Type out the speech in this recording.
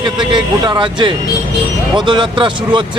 থেকে গোটা রাজ্যে পদযাত্রা শুরু হচ্ছে।